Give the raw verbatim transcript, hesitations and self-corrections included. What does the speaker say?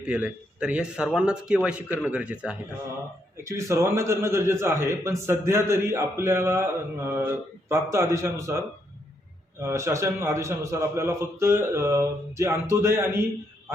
P L आहे, तर हे सर्वांनाच के वाय सी करणं गरजेचं आहे का? ॲक्च्युली सर्वांना करणं गरजेचं आहे, पण सध्या तरी आपल्याला अ, प्राप्त आदेशानुसार, अ, शासन आदेशानुसार आपल्याला फक्त अ, जे अंत्योदय आणि